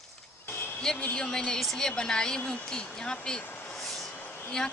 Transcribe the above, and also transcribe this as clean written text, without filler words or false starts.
ये वीडियो मैंने इसलिए बनाई हूँ कि यहाँ।